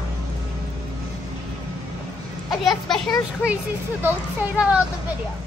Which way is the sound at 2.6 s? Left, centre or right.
Centre.